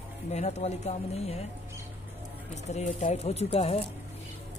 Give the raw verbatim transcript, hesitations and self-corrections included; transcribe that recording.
मेहनत वाली काम नहीं है। इस तरह ये टाइट हो चुका है।